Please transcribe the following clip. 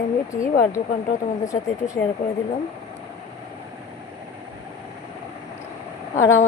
টিপ আর দোকানটাও তোমাদের সাথে একটু শেয়ার করে দিলাম। আর আমার।